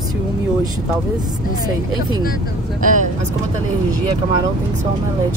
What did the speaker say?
Um miojo, talvez, não sei. Enfim. É, mas como eu tenho alergia a camarão, tem que ser omelete.